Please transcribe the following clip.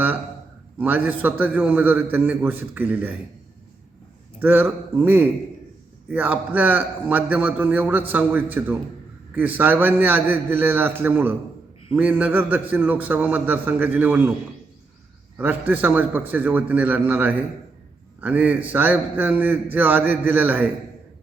माझी स्वतःची उमेदवारी त्यांनी घोषित केलेली आहे. तर मी या आपल्या माध्यमातून एवढंच सांगू इच्छितो की साहेबांनी आदेश दिलेला असल्यामुळं मी नगर दक्षिण लोकसभा मतदारसंघाची निवडणूक राष्ट्रीय समाज पक्षाच्या वतीने लढणार आहे आणि साहेबांनी जे आदेश दिलेला आहे.